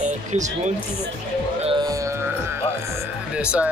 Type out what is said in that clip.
کز بوون. لە ئێستا.